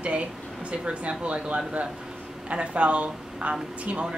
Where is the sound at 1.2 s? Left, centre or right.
Right.